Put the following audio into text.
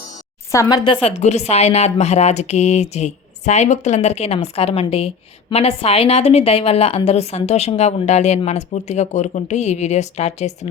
సమర్థ సద్గురు సాయినాథ్ మహారాజ్కి జై. సాయి భక్తులందరికీ నమస్కారం అండి. మన సాయినాథుని దయ వల్ల అందరూ సంతోషంగా ఉండాలి అని మనస్ఫూర్తిగా కోరుకుంటూ ఈ వీడియో స్టార్ట్ చేస్తున్నాను.